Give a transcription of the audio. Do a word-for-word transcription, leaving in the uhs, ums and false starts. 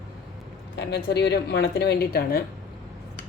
കാരണം ചെറിയൊരു മണത്തിന് വേണ്ടിയിട്ടാണ്.